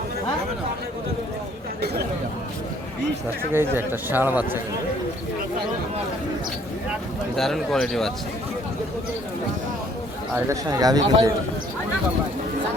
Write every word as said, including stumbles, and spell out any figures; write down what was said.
দর্শক, এই যে একটা ষাঁড় বাচ্চা কিন্তু দারুণ কোয়ালিটির বাচ্চা, আর এটার সঙ্গে গাভী কিন্তু এটা।